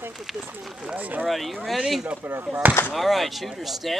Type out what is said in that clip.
All right, are you ready? All right, shooters stand.